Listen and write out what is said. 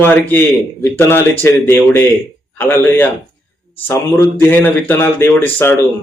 వారికి విత్తనాలు ఇచ్చేది దేవుడే. హల్లెలూయా. సమృద్ధి అయిన విత్తనాలు దేవుడిస్తాడు.